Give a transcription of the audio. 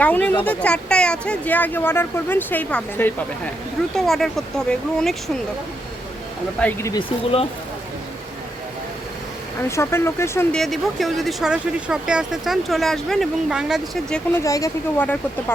গাউনের মধ্যে চারটায় আছে, যে আগে অর্ডার করবেন সেই পাবেন। সেই পাবে, হ্যাঁ। দ্রুত অর্ডার করতে হবে, এগুলো অনেক সুন্দর। আমরা পাইকারি বেশি এগুলো। আমি শপের লোকেশন দিয়ে দিব, কেউ যদি সরাসরি শপে আসতে চান চলে আসবেন এবং বাংলাদেশের যে কোনো জায়গা থেকে অর্ডার করতে পারবেন।